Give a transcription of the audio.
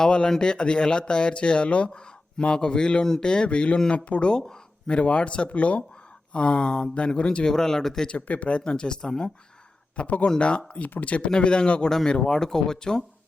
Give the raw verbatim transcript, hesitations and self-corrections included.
కావాలంటే అది ఎలా తయారు చేయాలో మాకు వీలుంటే వీలున్నప్పుడు మీరు వాట్సాప్లో దాని గురించి వివరాలు అడిగితే చెప్పే ప్రయత్నం చేస్తాము. తప్పకుండా ఇప్పుడు చెప్పిన విధంగా కూడా మీరు వాడుకోవచ్చు.